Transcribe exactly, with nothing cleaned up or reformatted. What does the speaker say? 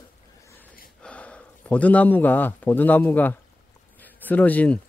버드나무가, 버드나무가 쓰러진.